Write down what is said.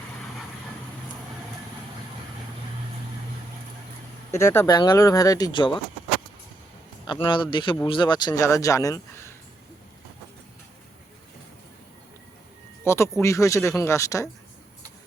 এটা একটা ব্যাঙ্গালোর ভ্যারাইটির জবা, আপনারা তো দেখে বুঝতে পারছেন যারা জানেন। কত কুড়ি হয়েছে দেখুন গাছটায়।